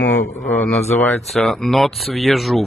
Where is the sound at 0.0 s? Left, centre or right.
Left.